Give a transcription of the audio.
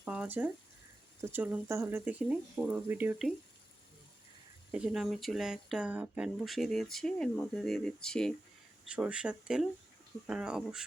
পাওয়া যায়। তো চলুন তাহলে দেখে নিই পুরো ভিডিওটি। এই জন্য আমি চুলায় একটা প্যান বসিয়ে দিয়েছি, এর মধ্যে দিয়ে দিচ্ছি সরিষার তেল। আপনারা অবশ্যই।